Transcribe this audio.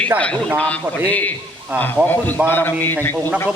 ได้รู้นามก็ดีขอพึ่งบารมีแห่งองค์นักรบ